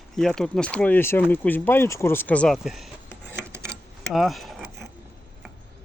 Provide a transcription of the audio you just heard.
Я тут настроївся вам якусь баєчку розказати. А.